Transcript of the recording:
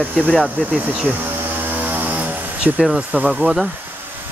Октября 2014 года.